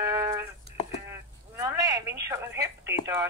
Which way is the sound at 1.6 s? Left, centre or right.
Centre.